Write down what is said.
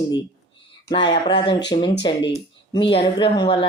నా అపరాధం క్షమించండి. మీ అనుగ్రహం వల్ల.